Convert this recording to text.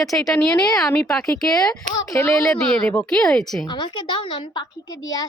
আচ্ছা, এটা নিয়ে নে, আমি পাখিকে খেলে এলে দিয়ে দেবো। কি হয়েছে? আমাকে দাও না, আমি পাখিকে দিয়ে।